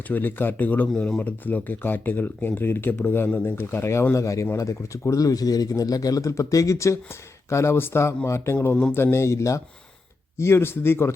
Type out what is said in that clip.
ചുഴലിക്കാറ്റുകളും ന്യൂനമർദ്ദത്തിലൊക്കെ കാറ്റുകൾ കേന്ദ്രീകരിക്കപ്പെടുക എന്ന് നിങ്ങൾക്കറിയാവുന്ന കാര്യമാണ്. അതേക്കുറിച്ച് കൂടുതൽ വിശദീകരിക്കുന്നില്ല. കേരളത്തിൽ പ്രത്യേകിച്ച് കാലാവസ്ഥാ മാറ്റങ്ങളൊന്നും തന്നെ ഇല്ല. ഈ ഒരു സ്ഥിതി കുറച്ച്.